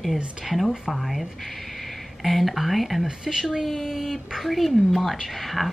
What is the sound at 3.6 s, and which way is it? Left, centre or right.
Speech, centre.